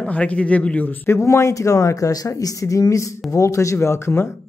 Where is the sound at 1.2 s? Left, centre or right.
Left.